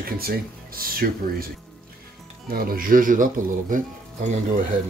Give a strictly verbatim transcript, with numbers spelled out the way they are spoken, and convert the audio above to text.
You can see, super easy. Now to zhuzh it up a little bit, I'm gonna go ahead and